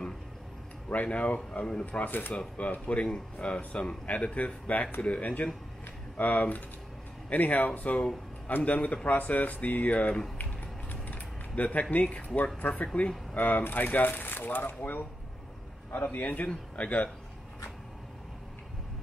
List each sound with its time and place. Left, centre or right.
0.8 s speech: left
2.0 s speech: left
2.3 s speech: left
10.3 s typing: left
12.8 s a man's voice: left
16.2 s speech: left